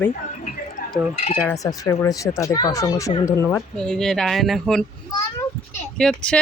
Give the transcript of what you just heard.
তো যারা সাবস্ক্রাইব করেছে তাদেরকে অসংখ্য অসংখ্য ধন্যবাদ। এই যে রায়ান এখন কি হচ্ছে?